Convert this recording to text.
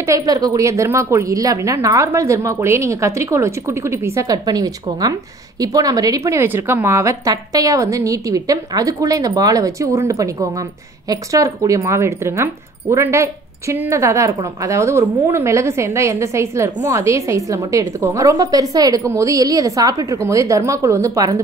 டைப்பில் இருக்கக்கூடிய தெர்மாக்கோல் இல்லை அப்படின்னா நார்மல் தெர்மாக்கோலையே நீங்கள் கத்திரிக்கோல் வச்சு குட்டி குட்டி பீஸாக கட் பண்ணி வச்சுக்கோங்க. இப்போ நம்ம ரெடி பண்ணி வச்சிருக்க மாவை தட்டையாக வந்து நீட்டி விட்டு அதுக்குள்ளே இந்த பாலை வச்சு உருண்டை பண்ணிக்கோங்க. எக்ஸ்ட்ரா இருக்கக்கூடிய மாவை எடுத்துருங்க. உருண்டை சின்னதாக தான் இருக்கணும். அதாவது ஒரு 3 மிளகு சேர்ந்தா எந்த சைஸில் இருக்குமோ அதே சைஸில் மட்டும் எடுத்துக்கோங்க. ரொம்ப பெருசாக எடுக்கும் போது எலி அதை சாப்பிட்டுட்டு இருக்கும் போதே தர்மாக்கோல் வந்து பறந்து